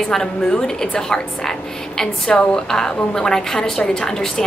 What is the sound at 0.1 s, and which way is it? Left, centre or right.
A woman's voice, centre.